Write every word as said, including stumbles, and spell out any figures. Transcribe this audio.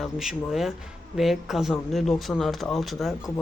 Yazmışım oraya ve kazandı. doksan artı altıda kupa.